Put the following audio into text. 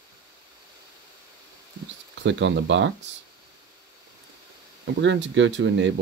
Just click on the box. And we're going to go to enable